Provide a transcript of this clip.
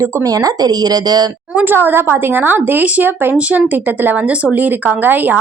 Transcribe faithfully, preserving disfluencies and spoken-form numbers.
இருக்கும் என தெரிகிறது. மூன்றாவதாக பார்த்தீங்கன்னா, தேசிய பென்ஷன் திட்டத்தில் வந்து சொல்லியிருக்காங்க.